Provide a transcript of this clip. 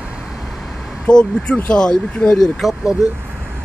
Toz bütün sahayı, bütün her yeri kapladı.